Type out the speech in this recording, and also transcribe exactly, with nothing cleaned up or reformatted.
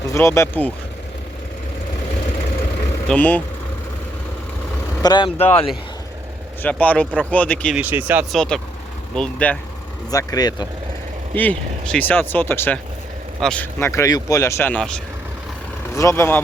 Зробить пух. Тому прем далі. Ще пару проходиків і шістдесят соток буде закрито. І шістдесят соток ще аж на краю поля ще наших. Зробимо.